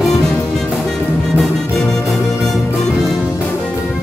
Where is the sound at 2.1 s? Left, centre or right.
Centre.